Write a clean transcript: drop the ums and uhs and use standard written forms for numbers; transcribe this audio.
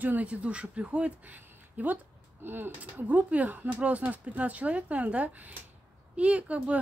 Эти души приходят. И вот в группе набралось у нас 15 человек, наверное, да, и как бы.